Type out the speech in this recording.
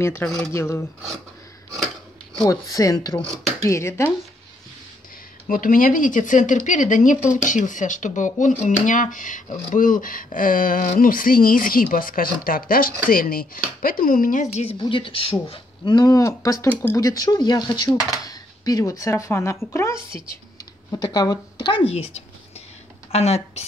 Я делаю по центру переда. Вот у меня, видите, центр переда не получился, чтобы он у меня был, ну, с линией изгиба, скажем так, да, цельный. Поэтому у меня здесь будет шов. Но поскольку будет шов, я хочу вперед сарафана украсить. Вот такая вот ткань есть. Она